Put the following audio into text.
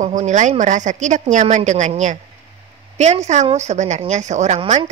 Penghuni lain merasa tidak nyaman dengannya. Pian Sangu sebenarnya seorang mantan.